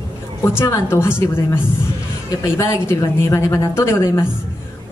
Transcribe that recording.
お茶碗とお箸でございます。やっぱ茨城といえばネバネバ納豆でございます。